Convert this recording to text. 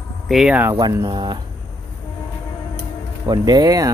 Cái hoành đế.